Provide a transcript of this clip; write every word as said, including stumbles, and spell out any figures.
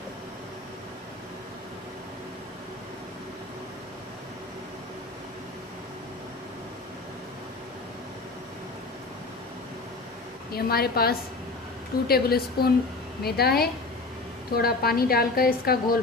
ये हमारे पास to table spoon मैदा है। थोड़ा पानी डालकर इसका घोल।